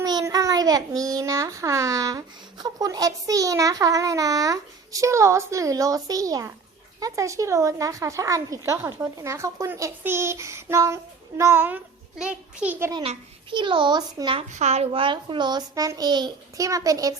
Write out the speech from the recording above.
เมนอะไรแบบนี้นะคะ ขอบคุณ FC นะคะอะไรนะ ชื่อโรสหรือโรซี่อ่ะ น่าจะชื่อโรสนะคะ ถ้าอ่านผิดก็ขอโทษด้วยนะ ขอบคุณ FC น้องน้องเรียกพี่ก็ได้นะ พี่โรสนะคะ หรือว่าคุณโรสนั่นเองที่มาเป็น FC